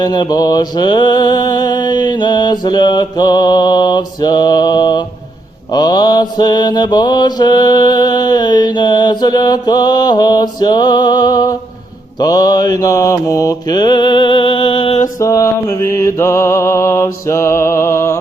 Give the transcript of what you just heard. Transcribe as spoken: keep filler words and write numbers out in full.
Божий не злякався, а син Божий не злякався, та й на муки сам віддався.